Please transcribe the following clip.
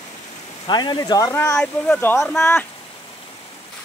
Finally झरना आइपुग्यो, झरना।